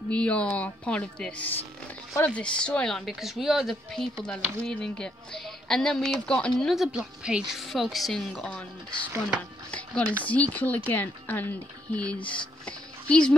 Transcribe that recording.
We are part of this storyline because we are the people that are reading it. And then we've got another black page focusing on Spider-Man. We've got Ezekiel again, and he's